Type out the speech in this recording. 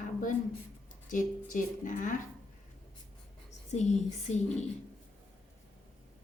เบิ้ล77นะ44